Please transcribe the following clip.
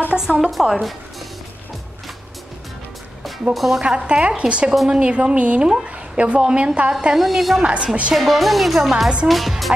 Dilatação do poro. Vou colocar até aqui, chegou no nível mínimo, eu vou aumentar até no nível máximo. Chegou no nível máximo, a